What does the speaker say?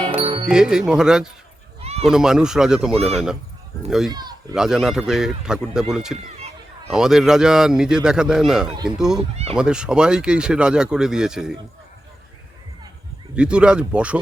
কে এই মহারাজ? কোনো মানুষ রাজা তো মনে হয় না। ওই রাজা নাটকে ঠাকুরদা বলেছিলেন, আমাদের রাজা নিজে দেখা দেয় না, কিন্তু আমাদের সবাইকেই সে রাজা করে দিয়েছে। ঋতুরাজ বসন্ত।